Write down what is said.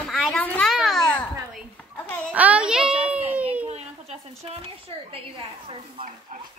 I don't know. Aunt Kelly. Okay. Oh, yay! Aunt Kelly and Uncle Justin, show them your shirt that you got first.